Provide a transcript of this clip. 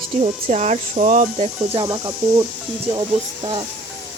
বৃষ্টি হচ্ছে। আর সব দেখো জামা কাপড় কি যে অবস্থা।